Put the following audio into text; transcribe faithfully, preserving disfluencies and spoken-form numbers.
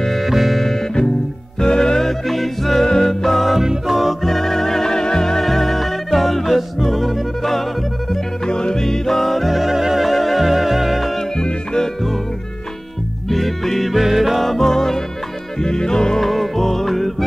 Te quise tanto que tal vez nunca te olvidaré. Fuiste tú mi primer amor y no volveré.